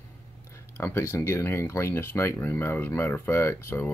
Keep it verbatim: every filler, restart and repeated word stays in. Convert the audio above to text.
I'm fixing to get in here and clean the snake room out, as a matter of fact. So.